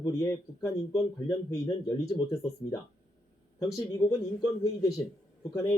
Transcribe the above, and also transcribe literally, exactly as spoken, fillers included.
불의의 북한 인권 관련 회의는 열리지 못했었습니다. 당시 미국은 인권회의 대신 북한의